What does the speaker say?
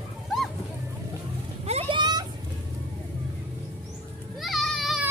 Halo guys.